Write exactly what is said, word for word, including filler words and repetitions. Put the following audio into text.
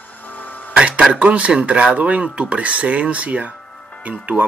A estar concentrado en tu presencia, en tu